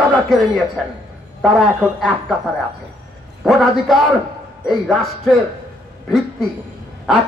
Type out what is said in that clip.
কেড়ে নিয়েছেন, তারা এখন এক কাতারে আছে। ভোটাধিকার এই রাষ্ট্রের ভিত্তি। এক।